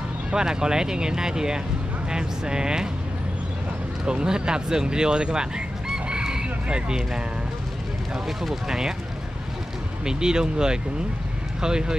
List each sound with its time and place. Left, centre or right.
0.3 s speech: centre
4.0 s speech: right
8.3 s speech: centre
10.0 s speech: centre